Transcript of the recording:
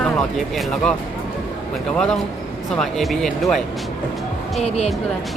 ต้องรอ TFN แล้วก็เหมือนกับว่าต้องสมัคร ABN ด้วย ABN คืออะไร?